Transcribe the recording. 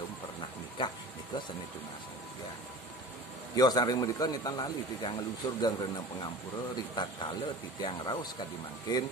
Pernah nikah, nika sané tunasang titiang. Tiosan ring mrika nénten lali titiang nglungsur geng rena pangampura ritatkala titiang raos kadi mangkin.